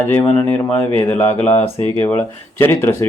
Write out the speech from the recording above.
जे मन निर्मळ वेद लागला असे केवळ. चरित्र श्री.